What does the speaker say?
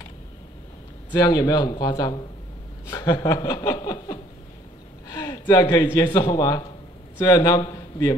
这样有没有很夸张？这样可以接受吗？虽然他脸。